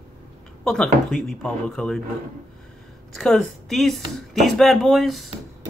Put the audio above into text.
Well, it's not completely Pablo colored, but it's because these bad boys.